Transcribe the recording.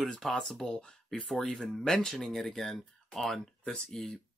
As possible before even mentioning it again on this.